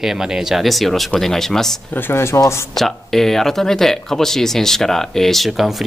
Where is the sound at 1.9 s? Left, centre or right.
Left.